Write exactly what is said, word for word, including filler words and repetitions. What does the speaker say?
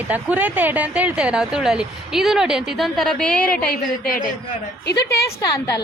ಆಯ್ತಾ? ಕುರೆ ತೇಡೆ ಅಂತ ಹೇಳ್ತೇವೆ ನಾವು ತುಳಲ್ಲಿ. ಇದು ನೋಡಿ ಅಂತ, ಇದೊಂಥರ ಬೇರೆ ಟೈಪ್ ಇದು ತೇಡೆ. ಇದು ಟೇಸ್ಟ್ ಅಂತಲ್ಲ.